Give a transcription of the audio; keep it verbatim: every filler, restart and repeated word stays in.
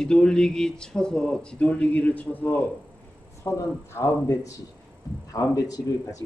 뒤돌리기 쳐서 뒤돌리기를 쳐서 서는 다음 배치 다음 배치를 가지고.